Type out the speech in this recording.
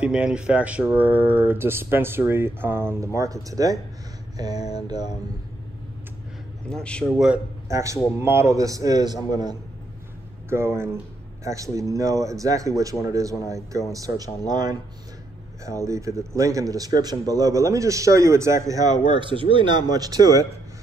Manufacturer dispensary on the market today. And I'm not sure what actual model this is. I'm gonna go and actually know exactly which one it is when I go and search online. I'll leave the link in the description below, but let me just show you exactly how it works. There's really not much to it.